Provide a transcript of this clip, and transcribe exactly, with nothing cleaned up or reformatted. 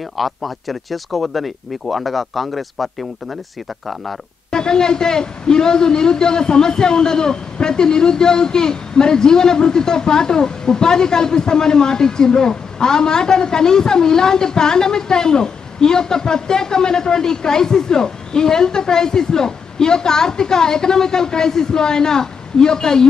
ఆత్మహత్యలు చేసుకోవద్దని, మీకు అండగా కాంగ్రెస్ పార్టీ ఉంటుందని సీతక్క అన్నారు. రకంగా అయితే ఈ రోజు నిరుద్యోగ సమస్య ఉండదు, ప్రతి నిరుద్యోగికి మరి జీవన భృతితో పాటు ఉపాధి కల్పిస్తామని మాట ఇచ్చిండ్రు. ఆ మాటను కనీసం ఇలాంటి పాండమిక్ టైంలో, ఈ యొక్క ప్రత్యేకమైనటువంటి ఈ క్రైసిస్ లో, ఈ హెల్త్ క్రైసిస్ లో, ఈ యొక్క ఆర్థిక ఎకనామికల్ క్రైసిస్ లో అయినా ఈ యొక్క.